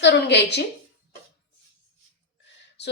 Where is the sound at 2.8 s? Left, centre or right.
Left.